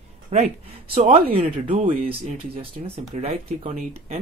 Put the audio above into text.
Right, so all you need to do is you need to just simply right click on it and